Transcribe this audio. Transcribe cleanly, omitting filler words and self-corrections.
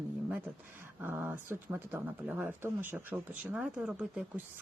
Її метод. Суть методу, вона полягає в тому, що якщо ви починаєте робити якусь